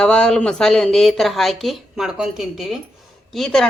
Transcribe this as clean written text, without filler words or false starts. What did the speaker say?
ಯಾವಾಗಲೂ ಮಸಾಲೆ ಒಂದೇ ಥರ ಹಾಕಿ ಮಾಡ್ಕೊಂಡು ತಿಂತೀವಿ. ಈ ಥರ.